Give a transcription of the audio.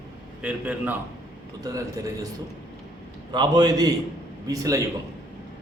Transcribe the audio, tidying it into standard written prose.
పేరు పేరున కృతజ్ఞతలు తెలియజేస్తూ, రాబోయేది బీసీల యుగం.